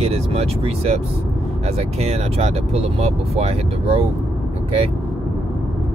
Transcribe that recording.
Get as much precepts as I can. I tried to pull them up before I hit the road, okay?